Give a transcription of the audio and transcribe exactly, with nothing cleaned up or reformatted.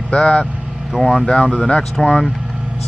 That, go on down to the next one.